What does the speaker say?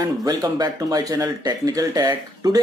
And welcome back to my channel Technical Tech. Today